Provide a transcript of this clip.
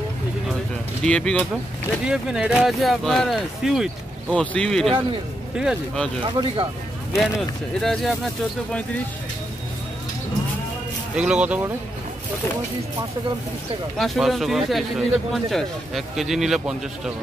আচ্ছা, ডিএপি কত? ডিএপি না, এটা আছে আপনার সিউইড। ও সিউইড, ঠিক আছে। আচ্ছা, গ্র্যানুলস এটা আছে আপনার 1435। এগুলো কত করে? 500 গ্রাম 30 টাকা। 500 গ্রাম 30, 1 কেজি নিলে 50। 1 কেজি নিলে 50 টাকা।